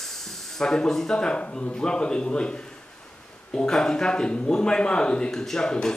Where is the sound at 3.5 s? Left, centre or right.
Centre.